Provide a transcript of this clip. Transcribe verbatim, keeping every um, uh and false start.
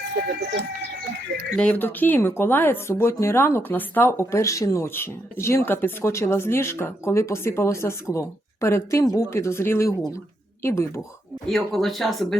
Для Євдокії Миколаєць суботній ранок настав о першій ночі. Жінка підскочила з ліжка, коли посипалося скло. Перед тим був підозрілий гул і вибух. І около часу.